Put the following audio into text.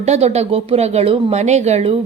ದೊಡ್ಡ ದೊಡ್ಡ ಗೋಪುರಗಳು, ಮನೆಗಳು.